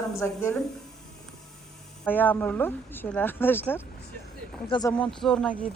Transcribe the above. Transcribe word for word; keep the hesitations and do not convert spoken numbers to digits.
Yanımıza gidelim. Yağmurlu. Şöyle arkadaşlar. Ilgaz'a montu zoruna giydi.